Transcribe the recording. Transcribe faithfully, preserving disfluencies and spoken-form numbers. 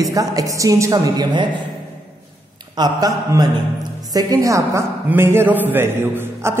इसका एक्सचेंज का मीडियम है आपका मनी। सेकंड है आपका measure of value. अब।